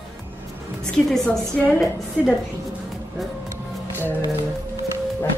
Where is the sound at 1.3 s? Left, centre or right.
Left.